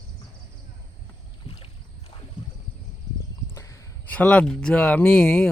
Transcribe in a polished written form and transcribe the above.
শালা আমি।